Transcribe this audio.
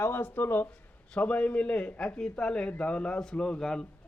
আওয়াজ তোলো, সবাই মিলে একই তালে দাও না স্লোগান।